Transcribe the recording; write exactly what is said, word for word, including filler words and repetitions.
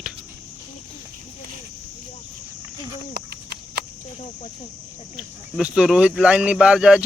દોસ્તો, રોહિત લાઈનની બહાર જાય છે.